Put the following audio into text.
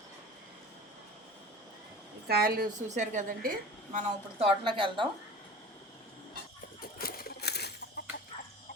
ఈ కాయలు చూశారు కదండి. మనం ఇప్పుడు తోటలోకి వెళ్దాం.